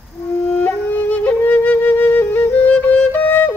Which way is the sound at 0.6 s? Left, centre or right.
Left.